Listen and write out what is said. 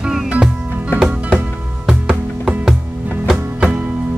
Peace.